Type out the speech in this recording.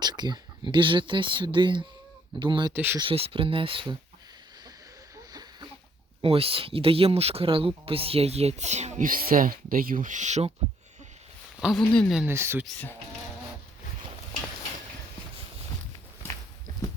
Біжите сюди, думаєте, що щось принесли. Ось, і даємо шкаралупи з яєць. І все даю, щоб. А вони не несуться.